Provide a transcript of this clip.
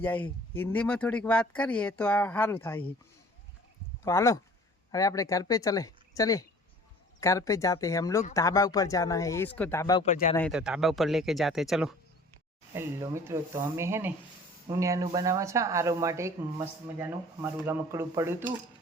જાય. હિન્દીમાં થોડીક વાત કરીએ તો આ સારું થાય. તો હાલો, હવે આપણે घर पे चले, चलिए, घर पे जाते हैं हम लोग। ધાબા ઉપર जाना है इसको, ધાબા ઉપર जाना है, तो ધાબા ઉપર લેકે जाते। ચલો. હેલો મિત્રો, તો અમે હે ને ઉનિયાનું બનાવવા છે આરવ માટે એક મસ્ત મજાનું અમારું રમકડું પડ્યું હતું.